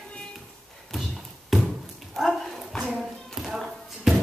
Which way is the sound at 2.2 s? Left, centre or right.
Centre.